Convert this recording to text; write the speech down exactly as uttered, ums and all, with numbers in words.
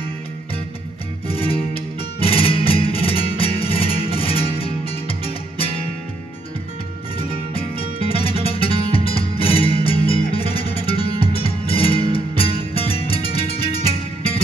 (no speech)